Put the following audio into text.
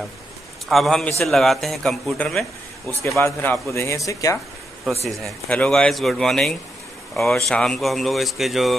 अब हम इसे लगाते हैं कंप्यूटर में, उसके बाद फिर आपको देखें इसे क्या प्रोसेस है। Hello guys, good morning. और शाम को हम लोग इसके जो